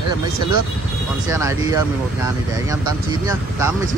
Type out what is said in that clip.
Đấy là mấy xe lướt. Còn xe này đi 11.000 thì để anh em 89 nhá, 89.